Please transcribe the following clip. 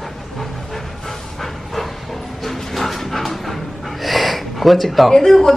கோச்சுக்கிட்டான். எதுக்கு?